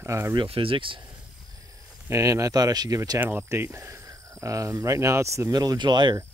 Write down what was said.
Real Physics, and I thought I should give a channel update. Right now it's the middle of July, or